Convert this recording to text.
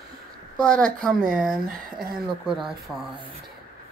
But I come in and look what I find.